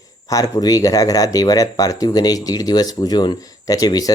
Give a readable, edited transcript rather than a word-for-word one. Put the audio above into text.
फार पूर्वी घराघरात देवाऱ्यात पार्थिव गणेश 1.5 दिवस पूजून त्याचे विसर्जन.